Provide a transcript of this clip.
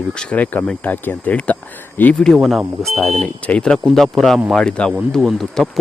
ವೀಕ್ಷಕರೇ, ಕಮೆಂಟ್ ಹಾಕಿ ಅಂತ ಹೇಳ್ತಾ ಈ ವಿಡಿಯೋವನ್ನು ಮುಗಿಸ್ತಾ ಇದ್ದೀನಿ. ಚೈತ್ರ ಕುಂದಾಪುರ ಮಾಡಿದ ಒಂದು ಒಂದು ತಪ್ಪು.